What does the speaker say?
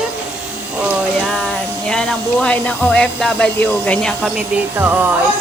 Oh, yan. Yan ang buhay ng OFW. Ganyan kami dito. Oh.